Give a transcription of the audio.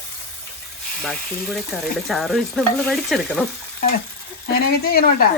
ബാക്കിയും കൂടെ കറിയുടെ ചാറ് ഒഴിച്ച് നമ്മൾ വടിച്ചെടുക്കണം. അങ്ങനെയൊക്കെ ചെയ്യണം കേട്ടാ.